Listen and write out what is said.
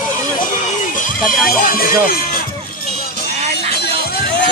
Eso.